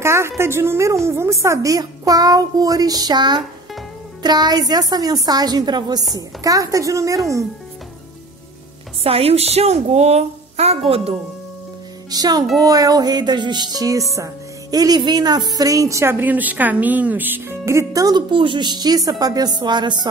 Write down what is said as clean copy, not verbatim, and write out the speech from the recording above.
Carta de número 1. Vamos saber qual o orixá traz essa mensagem para você. Carta de número 1. Saiu Xangô Agodô. Xangô é o rei da justiça. Ele vem na frente abrindo os caminhos, gritando por justiça para abençoar a sua